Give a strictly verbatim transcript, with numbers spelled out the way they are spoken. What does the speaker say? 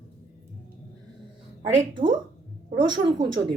আর একটু রসুন কুচো দেব।